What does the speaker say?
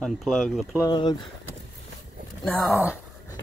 Unplug the plug. Now.